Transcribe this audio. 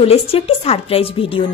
চলে এসেছি একটি সারপ্রাইজ ভিডিও নিয়ে।